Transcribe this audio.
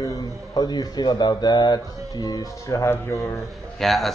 How do you feel about that? Do you still have your Yeah.